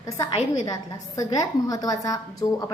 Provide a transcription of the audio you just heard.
तसा आयुर्वेदातला सगळ्यात महत्त्वाचा जो आपण